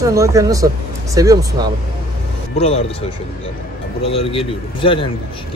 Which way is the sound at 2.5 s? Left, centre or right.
Centre.